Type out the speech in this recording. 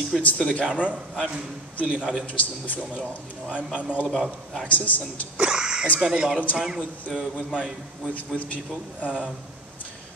Secrets to the camera, I'm really not interested in the film at all. You know, I'm all about access, and I spend a lot of time with people.